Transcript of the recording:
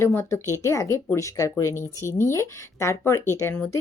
মতো কেটে আগে পরিষ্কার করে নিয়েছি, নিয়ে তারপর এটার মধ্যে।